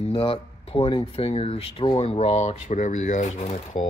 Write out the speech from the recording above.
Not pointing fingers, throwing rocks, whatever you guys want to call.